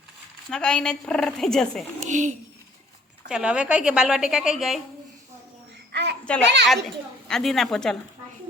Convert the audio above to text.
નકર અહીંને જ ફર થઈ જશે. ચલો, હવે કઈ ગઈ બાલવાટિકા? કઈ ગઈ? ચલો, આદિ આપો, ચલો.